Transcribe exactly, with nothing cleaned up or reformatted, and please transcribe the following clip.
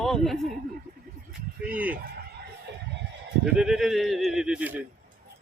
นี่ เดี๋ยวเดี๋ยวเดี๋ยวเดี๋ยวเดี๋ยวเดี๋ยว